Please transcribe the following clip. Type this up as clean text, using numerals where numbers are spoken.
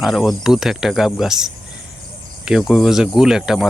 আর অদ্ভুত একটা গাব গাছ, কেউ কইব যে গুল একটা।